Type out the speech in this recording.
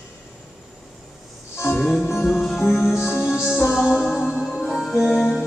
千と富士山。